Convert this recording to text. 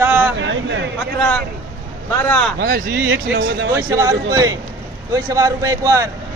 10, 11, 12. मगाशी 190. 212 रुपये, 212 रुपये एक वार.